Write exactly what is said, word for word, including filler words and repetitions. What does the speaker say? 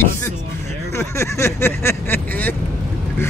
That's the one there.